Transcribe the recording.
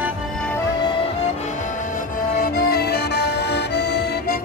(no speech)